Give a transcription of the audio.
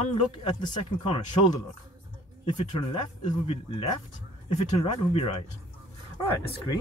Look at the second corner, shoulder look. If you turn left, it will be left. If you turn right, it will be right. All right, a screen.